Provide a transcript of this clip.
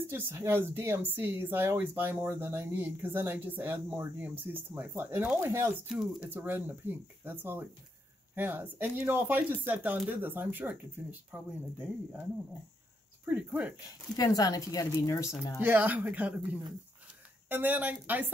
Just has DMCs. I always buy more than I need because then I just add more DMCs to my flat. And it only has two. It's a red and a pink. That's all it has. And you know, if I just sat down and did this, I'm sure I could finish probably in a day. I don't know. It's pretty quick. Depends on if you got to be nurse or not. Yeah, I got to be nurse. And then I